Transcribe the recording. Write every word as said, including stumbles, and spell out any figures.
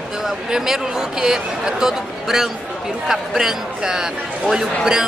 O primeiro look é todo branco, peruca branca, olho branco.